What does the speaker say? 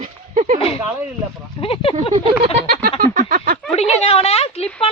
அளவு இல்லை அப்புறம். புடிங்க அவனை ஸ்லிப்.